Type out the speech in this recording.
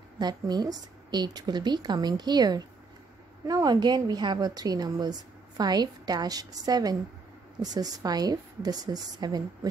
That means 8 will be coming here. Now again we have our three numbers 5 dash 7. This is 5, this is 7, which